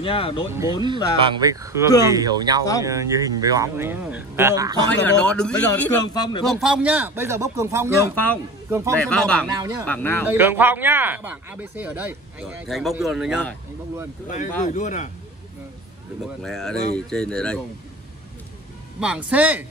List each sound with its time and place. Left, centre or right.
0.0 s speech: centre
1.1 s speech: centre
5.0 s a man's voice: centre
6.4 s speech: centre
8.1 s speech: centre
8.6 s a man's voice: centre
8.9 s speech: centre
9.5 s speech: centre
9.8 s a man's voice: centre
10.2 s speech: centre
14.6 s speech: left
16.4 s speech: centre
18.9 s speech: centre